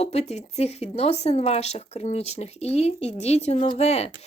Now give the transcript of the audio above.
Опит від цих відносин ваших кармічних і йдіть у нове.